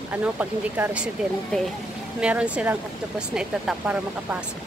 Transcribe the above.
Ano, pag hindi ka residente, meron silang octopus na itatap para makapasok.